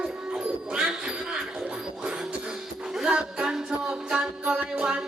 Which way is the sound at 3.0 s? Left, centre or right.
Centre.